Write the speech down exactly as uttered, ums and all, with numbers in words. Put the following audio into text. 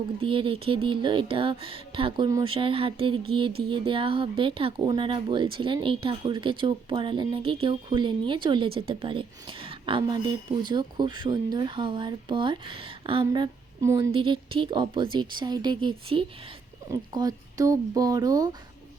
দিয়ে রেখে দিল। এটা ঠাকুরমশাইয়ের হাতে গিয়ে দিয়ে দেওয়া হবে। ঠাকুর ওনারা বলছিলেন এই ঠাকুরকে চোখ পড়ালে নাকি কেউ খুলে নিয়ে চলে যেতে পারে। আমাদের পুজো খুব সুন্দর হওয়ার পর আমরা মন্দিরের ঠিক অপোজিট সাইডে গেছি। কত বড়।